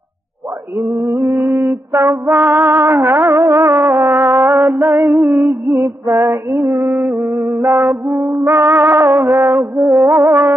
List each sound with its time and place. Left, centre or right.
0.7 s a sound: right
1.7 s music: right
2.3 s music: right
5.3 s a sound: centre
5.8 s female singing: right
6.9 s music: right